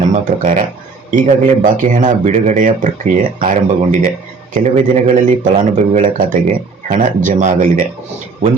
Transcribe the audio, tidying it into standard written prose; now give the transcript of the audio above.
ನಮ್ಮ ಪ್ರಕಾರ ಈಗಾಗಲೇ ಬಾಕಿ ಹಣ ಬಿಡುಗಡೆಯ ಪ್ರಕ್ರಿಯೆ ಆರಂಭಗೊಂಡಿದೆ. ಕೆಲವೇ ದಿನಗಳಲ್ಲಿ ಫಲಾನುಭವಿಗಳ ಖಾತೆಗೆ ಹಣ ಜಮಾ ಆಗಲಿದೆ. ಒಂದು.